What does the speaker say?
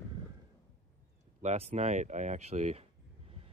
Last night I actually